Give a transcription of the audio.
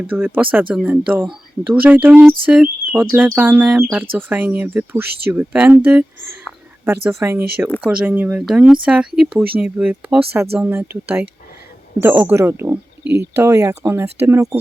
Były posadzone do dużej donicy, podlewane, bardzo fajnie wypuściły pędy, bardzo fajnie się ukorzeniły w donicach i później były posadzone tutaj do ogrodu. I to, jak one w tym roku